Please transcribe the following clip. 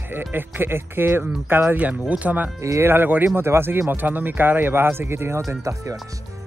Es que cada día me gusta más y el algoritmo te va a seguir mostrando mi cara y vas a seguir teniendo tentaciones.